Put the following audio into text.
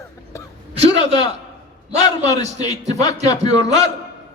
Şurada Marmaris'te ittifak yapıyorlar.